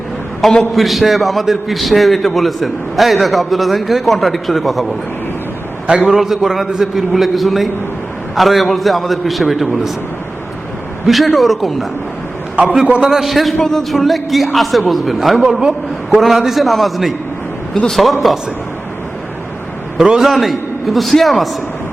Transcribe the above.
অমুক পীর সাহেব, আমাদের পীর সাহেব এটা বলেছেন। এই দেখো আব্দুল্লাহ জাহাঙ্গীর খালি কন্ট্রাডিক্টরি কথা বলে। একবার বলছে কোরআন হাদিসে পীর বলে কিছু নেই, আর এ বলছে আমাদের পীর সাহেব এটা বলেছে। বিষয়টা ওরকম না। আপনি কথাটা শেষ পর্যন্ত শুনলে কি আছে বুঝবেন। আমি বলবো কোরআন হাদিসে নামাজ নেই, কিন্তু সলাৎ তো আছে। রোজা নেই, কিন্তু সিয়াম আছে।